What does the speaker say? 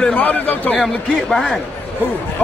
Damn, little kid behind it. Who?